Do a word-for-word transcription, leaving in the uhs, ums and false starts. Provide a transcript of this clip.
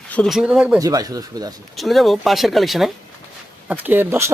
সুযোগ সুবিধা থাকবে? জি ভাই, সুযোগ সুবিধা আছে। চলে যাবো পাশের কালেকশনে। আজকে দশ।